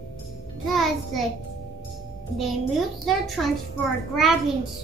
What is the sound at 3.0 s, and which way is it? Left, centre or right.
Speech, centre.